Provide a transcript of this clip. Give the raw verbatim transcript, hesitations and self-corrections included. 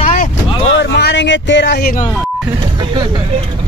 और मारेंगे तेरा ही गांव।